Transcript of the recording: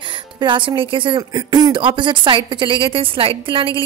तो फिर आसिम लेके इसे ऑपोजिट साइड पे चले गए थे स्लाइड दिलाने के लिए।